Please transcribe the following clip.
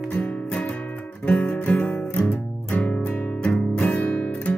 (no speech)